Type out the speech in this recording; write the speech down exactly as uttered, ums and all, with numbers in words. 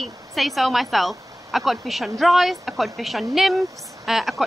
Say so myself. I caught fish on dries, I caught fish on nymphs, uh, I caught